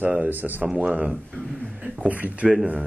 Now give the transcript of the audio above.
Ça sera moins conflictuel.